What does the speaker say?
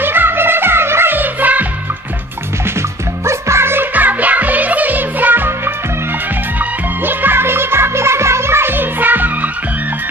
Ни капли дождя не боимся. Пусть падают капли, а мы веселимся. Ни капли, ни капли дождя не боимся.